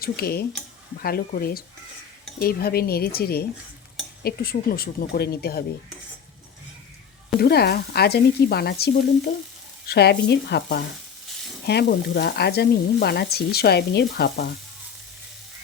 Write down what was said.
কিছুকে ভালো করে এইভাবে নেড়ে চেড়ে একটু শুকনো শুকনো করে নিতে হবে। বন্ধুরা, আজ আমি কি বানাচ্ছি বলুন তো? সয়াবিনের ভাপা। হ্যাঁ বন্ধুরা, আজ আমি বানাচ্ছি সয়াবিনের ভাপা।